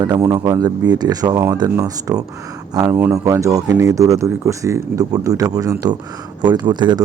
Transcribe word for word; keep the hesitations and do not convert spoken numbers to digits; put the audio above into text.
এটা মনে করেন যে বিয়ে টিয়ে সব আমাদের নষ্ট। আর মনে করেন যে ওকে নিয়ে দৌড়াদৌড়ি করছি দুপুর দুইটা পর্যন্ত ফরিদপুর থেকে।